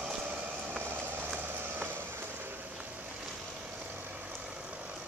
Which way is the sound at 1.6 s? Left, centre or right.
Right.